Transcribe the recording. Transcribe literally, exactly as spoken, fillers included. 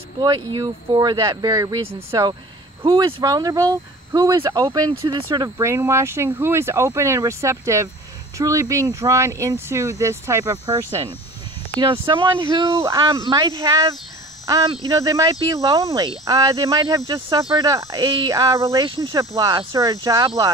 Exploit you for that very reason. So who is vulnerable? Who is open to this sort of brainwashing? Who is open and receptive, truly being drawn into this type of person? You know, someone who um, might have, um, you know, they might be lonely. Uh, they might have just suffered a, a, a relationship loss or a job loss.